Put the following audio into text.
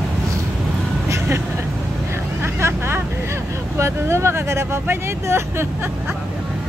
Buat lu mah kagak ada apa-apanya itu.